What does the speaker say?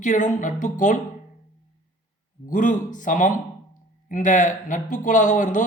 சுக்கிரனும் நட்புக்கோள், குரு சமம். இந்த நட்புக்கோளாக இருந்தோ.